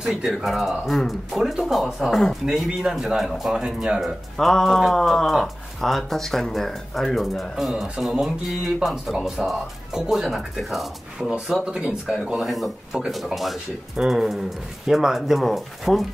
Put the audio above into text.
ついてるから、これとかはさ、ネイビーなんじゃないの？この辺にある。あー、確かにね、あるよね。うん、そのモンキーパンツとかもさ、ここじゃなくてさ、この座った時に使えるこの辺のポケットとかもあるし。うん。いや、まあでも本